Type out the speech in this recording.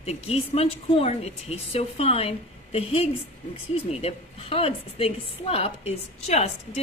The geese munch corn, it tastes so fine. The hogs think slop is just